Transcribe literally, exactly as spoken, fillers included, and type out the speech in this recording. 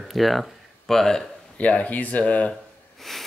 Yeah. But yeah, he's a.